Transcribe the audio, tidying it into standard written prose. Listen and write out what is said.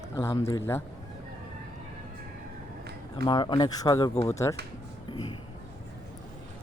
আলহামদুলিল্লাহ, আমার অনেক শখের কবুতর।